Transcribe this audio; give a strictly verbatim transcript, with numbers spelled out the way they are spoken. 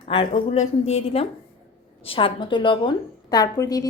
আর ওগুলো এখন দিয়ে দিলাম স্বাদ মতো লবণ। তারপর দিয়ে।